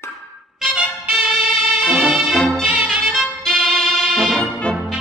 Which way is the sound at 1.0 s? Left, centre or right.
Centre.